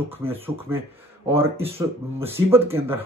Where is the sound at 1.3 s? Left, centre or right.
Centre.